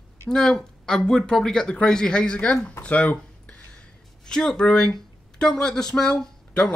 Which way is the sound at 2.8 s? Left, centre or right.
Left.